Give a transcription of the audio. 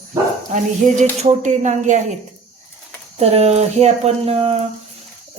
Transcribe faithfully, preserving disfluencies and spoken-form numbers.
आणि हे जे छोटे नांगे आहेत, तर हे आपण.